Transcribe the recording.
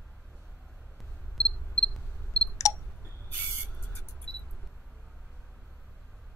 (no speech)